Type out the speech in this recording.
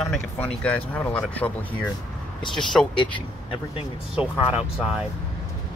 To make it funny, guys. I'm having a lot of trouble here. It's just so itchy. Everything is so hot outside.